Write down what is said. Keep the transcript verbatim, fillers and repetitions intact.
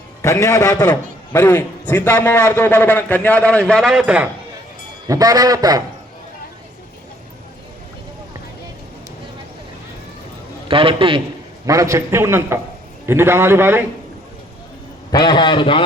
కన్యాదాతలం. మరి సీతమ్మ వారితో పాటు మనం కన్యాదానం ఇవ్వాలా వద్దా? ఇవ్వాలా వద్దా? కాబట్టి మన శక్తి ఉన్నంత ఎన్ని దానాలు ఇవ్వాలి? పదహారు దానాలు.